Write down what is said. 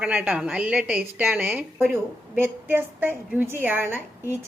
കേട്ടോ, നല്ല ടേസ്റ്റാണ്. ഒരു വ്യത്യസ്ത രുചിയാണ് ഈ.